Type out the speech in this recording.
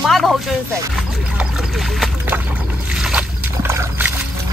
媽都好中意食。